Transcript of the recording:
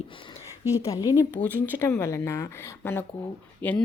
ఈ తల్లిని పూజించటం వలన మనకు.